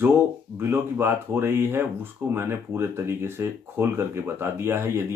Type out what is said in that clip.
जो बिलों की बात हो रही है उसको मैंने पूरे तरीके से खोल करके बता दिया है। यदि